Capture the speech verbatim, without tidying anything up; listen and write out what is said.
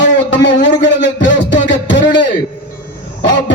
ನಮ್ಮ ಊರುಗಳಲ್ಲಿ ದೇವಸ್ಥಾನಕ್ಕೆ ತೆರಳಿ ಆ.